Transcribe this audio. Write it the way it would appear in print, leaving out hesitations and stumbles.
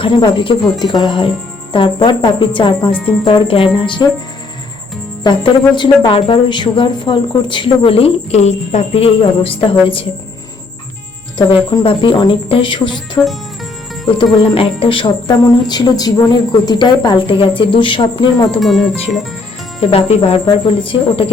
ওখানে বাপিকে ভর্তি করা হয়। তারপর বাপির 4-5 দিন পর জ্ঞান আসে। ডাক্তার বলছিল বারবার ওই সুগার ফল করছিল বলেই এই বাপির এই অবস্থা হয়েছে। তবে এখন বাপি অনেকটাই সুস্থ। ওই তো বললাম, একটা সপ্তাহ মনে হচ্ছিল জীবনের গতিটাই পাল্টে গেছে, দুঃস্বপ্নের মতো মনে হচ্ছিল। বাপি বারবার বলেছে ওটাকে।